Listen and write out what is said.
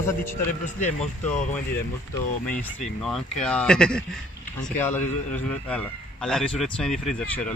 Cosa di citare Bruce Lee è molto, come dire, molto mainstream, no? Anche alla risurrezione di Freezer c'era.